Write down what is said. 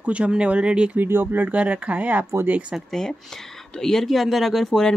कुछ हमने ऑलरेडी एक वीडियो अपलोड कर रखा है, आप वो देख सकते हैं। तो ईयर के अंदर अगर फॉरेन